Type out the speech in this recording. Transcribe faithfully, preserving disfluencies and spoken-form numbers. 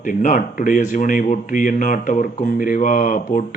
தென்னாட்டுடைய சிவனை போற்றி, எந்நாட்டவர்க்கும் இறைவா போற்றி.